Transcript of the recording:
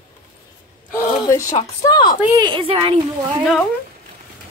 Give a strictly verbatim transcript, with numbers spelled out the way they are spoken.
Oh, the shock. Stop! Wait, is there any more? No.